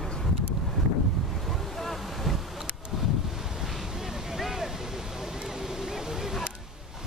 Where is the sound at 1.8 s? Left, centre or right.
Centre.